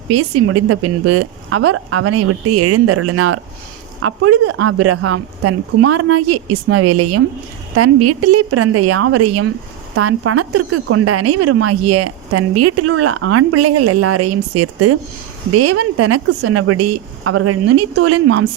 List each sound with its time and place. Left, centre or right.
0.1 s a woman's voice: right